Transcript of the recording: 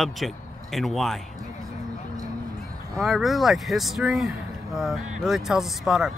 Subject and why? I really like history. Really tells us about our